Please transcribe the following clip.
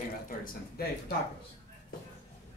About 30 cents a day for tacos.